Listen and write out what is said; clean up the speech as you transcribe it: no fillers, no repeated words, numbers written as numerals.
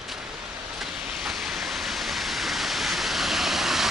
(no speech)